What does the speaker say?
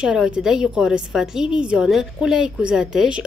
Sharoitida yuqori sifatli videoni qulay kuzatish.